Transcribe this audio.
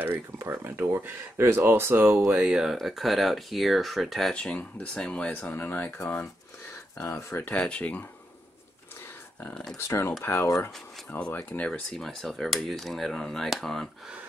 Battery compartment door. There is also a cutout here for attaching, the same way as on a Nikon, for attaching external power, although I can never see myself ever using that on a Nikon.